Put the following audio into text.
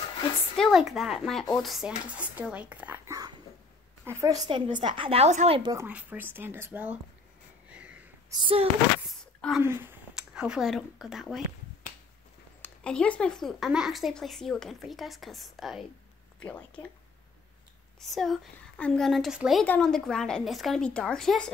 It's still like that. My old stand is still like that. My first stand was that. That was how I broke my first stand as well. So that's, hopefully I don't go that way. And here's my flute. I might actually play See You Again for you guys because I feel like it. So I'm gonna just lay it down on the ground and it's gonna be darkness.